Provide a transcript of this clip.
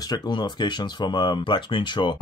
Restrict all notifications from Black Screen Show.